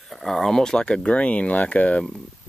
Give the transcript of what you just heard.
Are almost like a green, like a